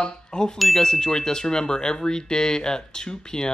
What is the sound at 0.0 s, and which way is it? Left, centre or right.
Speech, left.